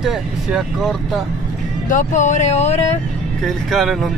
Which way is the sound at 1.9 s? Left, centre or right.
Left.